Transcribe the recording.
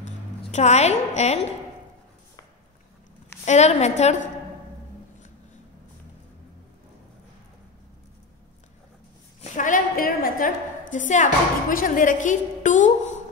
Trial and error method. Trial and error method, जिससे आपको equation दे रखी 2।